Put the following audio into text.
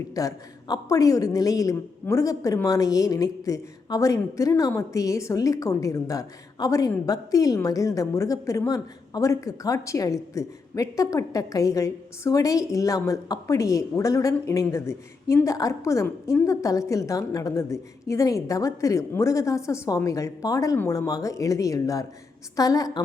விட்டார். அப்படியொரு நிலையிலும் முருகப்பெருமானையே நினைத்து அவரின் திருநாமத்தையே சொல்லிக் கொண்டிருந்தார். அவரின் பக்தியில் மகிழ்ந்த முருகப்பெருமான் அவருக்கு காட்சி அளித்து வெட்டப்பட்ட கைகள் சுவடே இல்லாமல் அப்படியே உடலுடன் இணைந்தது. இந்த அற்புதம் இந்த தலத்தில்தான் நடந்தது. இதனை தவத்திரு முருகதாச சுவாமிகள் பாடல் மூலமாக எழுதியுள்ளார். ஸ்தல.